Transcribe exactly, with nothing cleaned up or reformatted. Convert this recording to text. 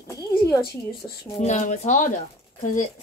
Easier to use the small one. No, it's harder because it's.